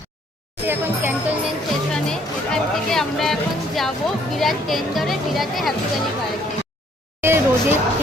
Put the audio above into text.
এখন ক্যান্টনমেন্ট স্টেশনে, এখান থেকে আমরা এখন যাব বিরাট ট্রেন ধরে বিরাটে হ্যাপি ভ্যালি পার্কে। রোদের।